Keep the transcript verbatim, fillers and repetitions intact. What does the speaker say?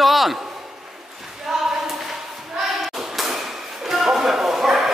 Aan.